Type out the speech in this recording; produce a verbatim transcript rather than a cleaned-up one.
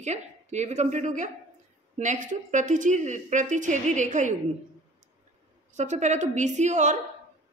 ठीक है, तो ये भी कंप्लीट हो गया। नेक्स्ट प्रतिच्छेदी प्रतिच्छेदी रेखा युग्म। सबसे पहले तो बीसी और।